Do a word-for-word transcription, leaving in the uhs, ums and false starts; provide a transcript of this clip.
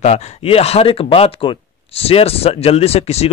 ये हर एक बात को शेयर जल्दी से किसी को।